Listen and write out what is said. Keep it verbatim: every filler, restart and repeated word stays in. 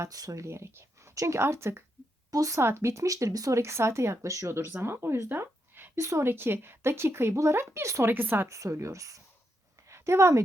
Söyleyerek. Çünkü artık bu saat bitmiştir. Bir sonraki saate yaklaşıyordur zaman. O yüzden bir sonraki dakikayı bularak bir sonraki saati söylüyoruz. Devam.